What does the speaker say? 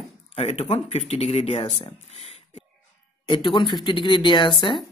আৰু এইটো কোণ 50 ডিগ্ৰী দিয়া আছে। এইটো কোণ 50 ডিগ্ৰী দিয়া আছে।